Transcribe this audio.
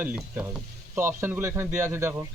লিখতে হবে। তো অপশানগুলো এখানে দেওয়া আছে, দেখো।